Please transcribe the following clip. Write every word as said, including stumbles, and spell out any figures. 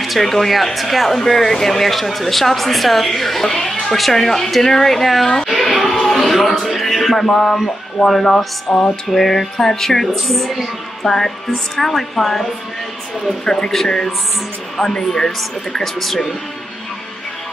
After going out to Gatlinburg, and we actually went to the shops and stuff. We're starting out dinner right now. My mom wanted us all to wear plaid shirts. Plaid. This is kind of like plaid for pictures on New Year's with the Christmas tree.